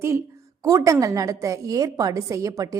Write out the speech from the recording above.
கூட்டங்கள் நடத்த ஏற்பாடு செய்யப்பட்டு.